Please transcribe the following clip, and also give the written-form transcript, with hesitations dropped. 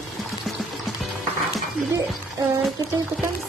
Jadi kita itu kan.